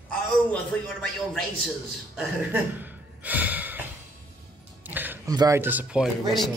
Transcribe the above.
Oh, I thought you were on about your racers. I'm very disappointed with myself.